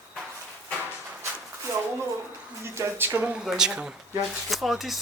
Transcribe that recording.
Ya oğlum gel çıkalım buradan ya. Çıkalım. Gel çıkalım. Fatih.